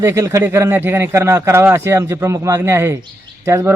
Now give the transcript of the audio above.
देखील खडीकरण या ठिकाणी करावा अशी आमची प्रमुख मागणी आहे. त्याचबरोबर.